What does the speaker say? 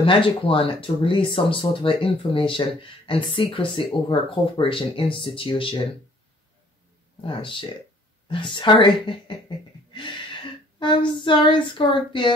Magic wand to release some sort of information and secrecy over a corporation institution. Oh, shit. Sorry. I'm sorry, Scorpion.